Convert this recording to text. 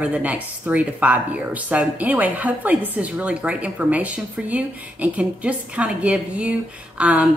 the next 3 to 5 years. So anyway, hopefully this is really great information for you and can just kind of give you